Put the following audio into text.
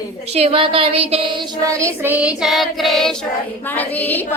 Shiva Kamiteshwari Shri Chakreshwari Manideepa.